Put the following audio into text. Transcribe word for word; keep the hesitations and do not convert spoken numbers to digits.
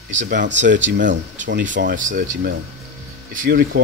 is about thirty mil, twenty-five, thirty mil. If you require